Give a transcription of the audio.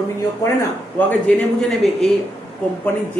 নিয়োগ করে না, ও আগে জেনে বুঝে নেবে এই কোম্পানি।